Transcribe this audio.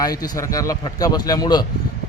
महायुती सरकारला फटका बसल्यामुळं.